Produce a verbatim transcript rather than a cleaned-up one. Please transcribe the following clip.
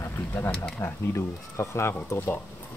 ปิดแล้วกันครับอ่ะนี่ดูคร่าวๆของตัวเบาะ